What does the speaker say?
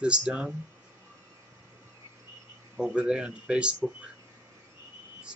This done over there on Facebook.